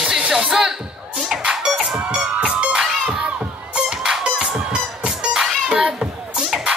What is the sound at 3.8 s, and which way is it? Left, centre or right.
Music, centre.